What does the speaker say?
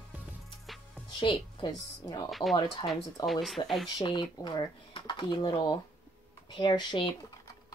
shape, because, you know, a lot of times it's always the egg shape or the little pear shape.